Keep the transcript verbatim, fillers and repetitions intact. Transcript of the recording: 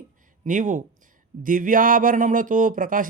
నీవు దివ్యాభరణములతో ప్రకాశ.